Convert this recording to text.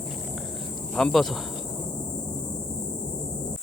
밤버섯.